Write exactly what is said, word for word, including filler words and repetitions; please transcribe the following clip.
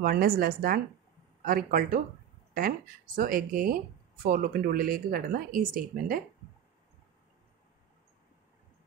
One is less than or equal to ten. So again for ലൂപ്പിന്റെ ഉള്ളിലേക്ക് കടന്ന് ഈ സ്റ്റേറ്റ്മെൻറ്റ്.